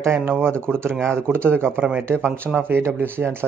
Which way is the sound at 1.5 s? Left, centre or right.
Right.